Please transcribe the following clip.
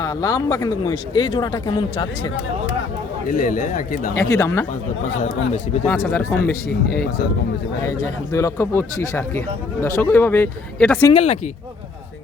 লম্বা কিন্তু মহিষ। এই জোড়াটা কেমন চাচ্ছেন? এলে এলে একই দাম। একই দাম না? 5,000 কম বেশি। 5,000 কম বেশি। এই 5,000 কম বেশি। এই যে 2,25,000 আর কি। দর্শক, ওইভাবে এটা সিঙ্গেল নাকি?